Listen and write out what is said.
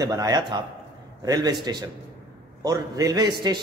बनाया था railway station, और रेलवे स्टेशन।